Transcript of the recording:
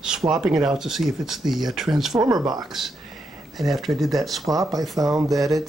Swapping it out to see if it's the transformer box. And after I did that swap, I found that it